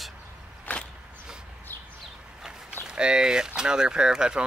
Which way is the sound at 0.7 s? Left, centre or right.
Left.